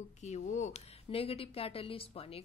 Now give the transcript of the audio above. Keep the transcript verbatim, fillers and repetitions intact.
के हो? Negative catalyst भनेको।